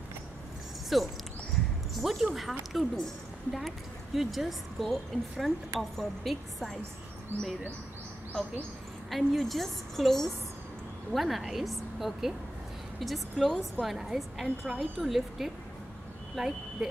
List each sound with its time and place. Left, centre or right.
0.9 s a woman's voice: centre
7.3 s speech: right
9.1 s a woman's voice: centre